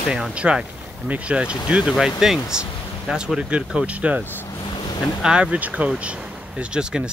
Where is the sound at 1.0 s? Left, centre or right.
Right.